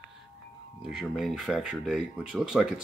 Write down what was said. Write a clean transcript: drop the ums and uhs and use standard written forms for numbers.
There's your manufacturer date, which looks like it's